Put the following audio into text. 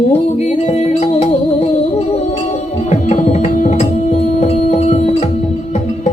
ಕೂಗಿದಳು.